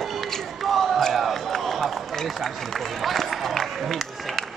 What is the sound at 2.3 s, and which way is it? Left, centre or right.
Speech, centre.